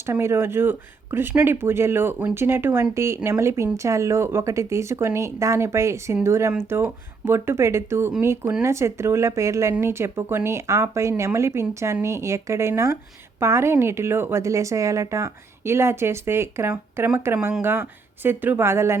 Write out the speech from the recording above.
అష్టమి రోజు కృష్ణుడి పూజలో ఉంచినటువంటి నెమలి పించాల్లో ఒకటి తీసుకొని దానిపై సింధూరంతో బొట్టు పెడుతూ మీకున్న శత్రువుల పేర్లన్నీ చెప్పుకొని ఆపై నెమలి పించాన్ని ఎక్కడైనా పారే నీటిలో వదిలేసేయాలట. ఇలా చేస్తే క్రమక్రమంగా శత్రు బాధలన్నీ.